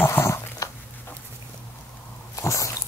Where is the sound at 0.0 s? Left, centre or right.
Left.